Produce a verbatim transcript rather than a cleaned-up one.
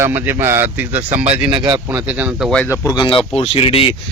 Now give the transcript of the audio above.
म्हणजे म- तिथं संभाजीनगर, पुन्हा त्याच्यानंतर वैजापूर, गंगापूर, शिर्डी.